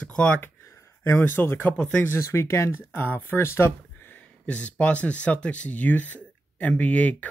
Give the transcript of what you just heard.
O'clock. I only sold a couple things this weekend. First up is this Boston Celtics Youth NBA.